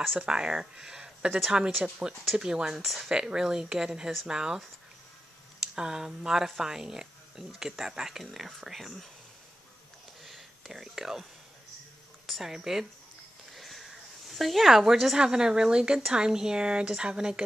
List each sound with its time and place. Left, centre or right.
0.3 s a woman's voice: centre
3.1 s a woman's voice: centre
5.8 s a woman's voice: centre
10.2 s a sound: centre
12.3 s a woman's voice: centre
13.5 s a sound: centre
15.1 s a woman's voice: centre